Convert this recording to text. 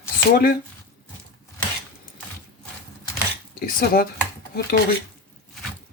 Солі. І салат готовий.